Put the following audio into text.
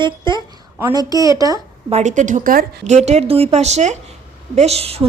দেখতে। অনেকে এটা বাড়িতে ঢোকার গেটের দুই পাশে বেশ।